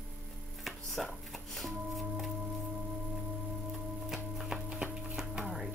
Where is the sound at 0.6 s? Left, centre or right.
Centre.